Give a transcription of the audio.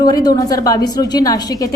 February 2022 रोजी नाशिक येथे.